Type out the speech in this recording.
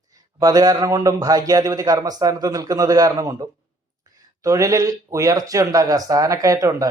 അപ്പം അത് കാരണം കൊണ്ടും ഭാഗ്യാധിപതി കർമ്മസ്ഥാനത്ത് നിൽക്കുന്നത് കാരണം കൊണ്ടും തൊഴിലിൽ ഉയർച്ച ഉണ്ടാകുക, സ്ഥാനക്കയറ്റം ഉണ്ടാകുക.